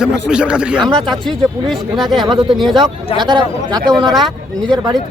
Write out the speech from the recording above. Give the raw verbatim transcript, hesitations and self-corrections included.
আমরা পুলিশের কাছে কি আমরা চাচ্ছি যে পুলিশ ওনাকে হেফাজতে নিয়ে যাক, যাতে যাতে ওনারা নিজের বাড়ি।